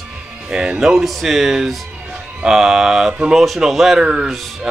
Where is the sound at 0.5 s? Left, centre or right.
Centre.